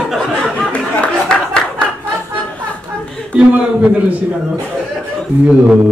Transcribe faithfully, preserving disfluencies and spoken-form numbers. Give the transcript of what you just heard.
यो मलाई उपेन्द्रले सिकाएको। यो।